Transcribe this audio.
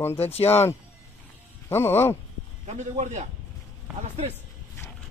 Contención. Vamos, vamos. Cambio de guardia. A las 3.